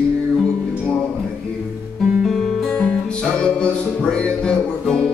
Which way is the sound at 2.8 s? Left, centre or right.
Centre.